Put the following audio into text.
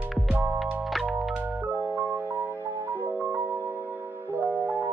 (no speech)